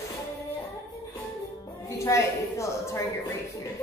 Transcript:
If you try it, you feel a target right here.